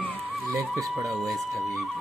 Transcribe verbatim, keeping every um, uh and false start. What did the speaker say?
Leg piece पड़ा हुआ है इसका भी।